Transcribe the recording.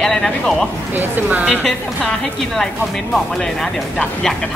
อะไรนะพี่โก ASMR ASMR ให้กินอะไรคอมเมนต์บอกมาเลยนะ เดี๋ยวจะอยากจะ